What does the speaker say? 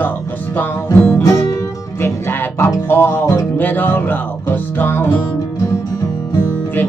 Rock of stone. Dream like a poet made of rock of stone. Dream.